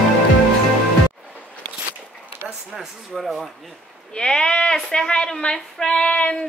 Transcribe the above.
That's nice. This is what I want, yeah. Yes, say hi to my friend.